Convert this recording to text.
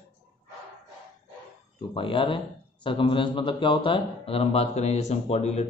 2 पाई are है। Circumference मतलब क्या होता है, अगर हम बात करें जैसे हम क्वाड्रिलेटरल।